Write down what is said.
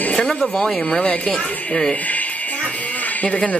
Turn up the volume, really, I can't hear it. Neither can the